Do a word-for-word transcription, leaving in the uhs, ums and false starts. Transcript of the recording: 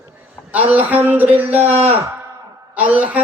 আলহামদুলিল্লাহ। আলহামদুলিল্লাহ।